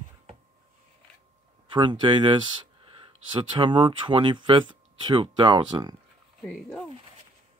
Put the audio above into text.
Print date is September 25th, 2000. There you go.